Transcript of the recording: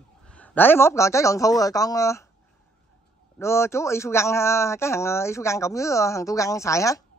Để mốt rồi cái gần thu rồi con đưa chú Isugan, cái thằng Isugan cộng với thằng Tu Găng xài hết.